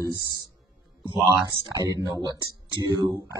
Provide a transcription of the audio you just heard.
Was lost. I didn't know what to do.